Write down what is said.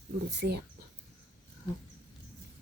รุ่นแซ่บ